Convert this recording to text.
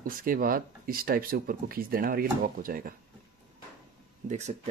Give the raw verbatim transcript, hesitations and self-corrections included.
उसके बाद इस टाइप से ऊपर को खींच देना और ये लॉक हो जाएगा। देख सकते हैं।